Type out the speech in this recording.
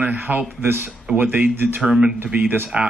To help this, what they determined to be this.